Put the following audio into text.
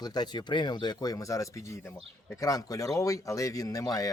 Комплектацію преміум, до якої ми зараз підійдемо. Екран кольоровий, але він не має.